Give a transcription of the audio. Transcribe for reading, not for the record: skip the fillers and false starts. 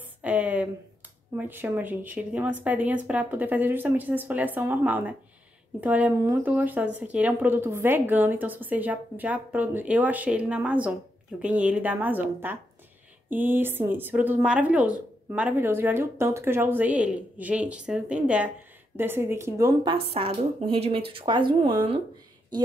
Como é que chama, gente? Ele tem umas pedrinhas pra poder fazer justamente essa esfoliação normal, né? Então, ele é muito gostoso esse aqui. Ele é um produto vegano, então se você já... Eu achei ele na Amazon. Eu ganhei ele da Amazon, tá? E, sim, esse produto maravilhoso. Maravilhoso. E olha o tanto que eu já usei ele. Gente, você não tem ideia desse daqui do ano passado. Um rendimento de quase um ano. E